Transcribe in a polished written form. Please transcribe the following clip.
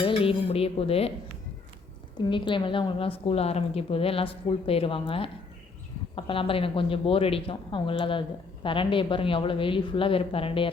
Leave முடிய போகுது. திங்கட்கிழமையில தான் அவங்களுக்குலாம் ஸ்கூல் ஆரம்பிக்க போகுது. எல்லாம் ஸ்கூல் போயிடுவாங்க. அப்போல்லாம் பாருங்க எனக்கு கொஞ்சம் போர் அடிக்கும் அவங்க இல்லாதது. பிரண்டையை பாருங்கள் எவ்வளோ வேலி ஃபுல்லாக வெறும் பிரண்டையாக.